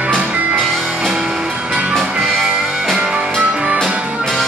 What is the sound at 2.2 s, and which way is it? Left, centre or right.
Music, centre.